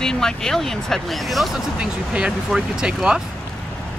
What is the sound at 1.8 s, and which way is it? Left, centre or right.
A woman's voice, centre.